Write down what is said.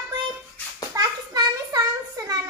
आपको एक पाकिस्तानी सॉन्ग सुनाना।